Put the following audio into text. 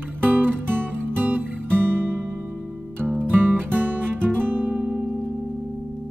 (no speech)